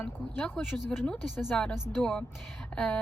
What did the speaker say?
Я хочу звернутися зараз до.